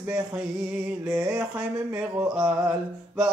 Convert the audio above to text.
תזבחי לחם מגואל.